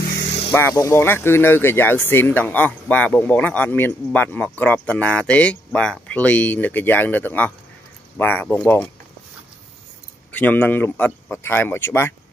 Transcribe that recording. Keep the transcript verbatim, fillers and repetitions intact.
បាទបងបងណាគឺនៅកាយ៉ៅស៊ីនទាំងអស់បាទបងបងណាអត់មានបាត់មកក្របតាណាទេបាទភ្លីនៅកាយ៉ៅនៅទាំងអស់បាទបងបងខ្ញុំនឹងលំអិតបន្ថែមឲ្យច្បាស់។